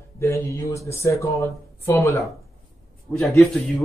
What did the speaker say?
Then you use the second formula, which I give to you.